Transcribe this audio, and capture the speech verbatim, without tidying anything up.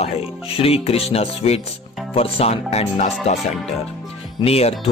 है Shri Krishna sweets farsan and nasta centre, near.